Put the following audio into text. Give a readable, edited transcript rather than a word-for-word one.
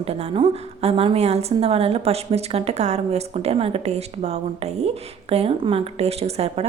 అది మనం ఈ అలసంద వడల్లో పచ్చిమిర్చి కంటే కారం వేసుకుంటే మనకు టేస్ట్ బాగుంటాయి. ఇక్కడ మనకు టేస్ట్కి సరిపడా.